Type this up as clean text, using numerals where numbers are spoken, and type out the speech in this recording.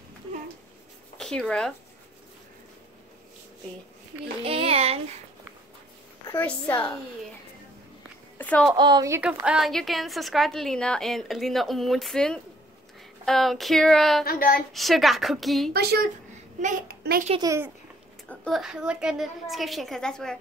Kira. And Carissa. So you can subscribe to Lena and Lena Amundsen. Kira. I'm done. Sugar Cookie. But make sure to look in the description because that's where.